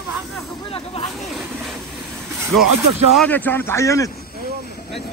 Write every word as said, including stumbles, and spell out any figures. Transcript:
لو عندك شهادة كانت تعينت.